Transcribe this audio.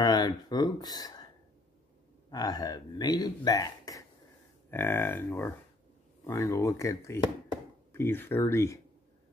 Alright, folks, I have made it back, and we're going to look at the P30.